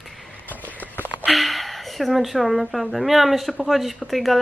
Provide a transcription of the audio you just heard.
Się zmęczyłam naprawdę. Miałam jeszcze pochodzić po tej galerii.